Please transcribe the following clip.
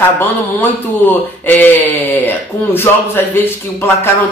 Acabando muito com jogos às vezes que o placar não